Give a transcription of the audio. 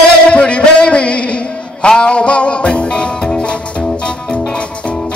Hey, pretty baby, how about me?